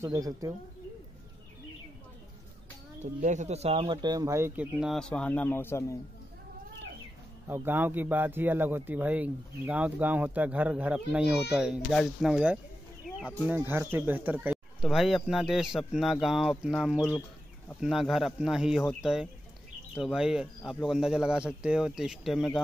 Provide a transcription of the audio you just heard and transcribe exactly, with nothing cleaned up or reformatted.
तो देख सकते हो, तो देख सकते हो शाम का टाइम भाई कितना सुहाना मौसम है। और गांव की बात ही अलग होती है भाई, गांव तो गांव होता है, घर घर अपना ही होता है। जहाँ जितना हो जाए अपने घर से बेहतर कहीं। तो भाई अपना देश, अपना गांव, अपना मुल्क, अपना घर अपना ही होता है। तो भाई आप लोग अंदाज़ा लगा सकते हो। तो इस टाइम में गाँव।